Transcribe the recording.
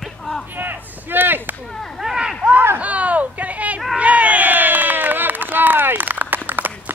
Yes! Oh, get it in! Yeah! Outside!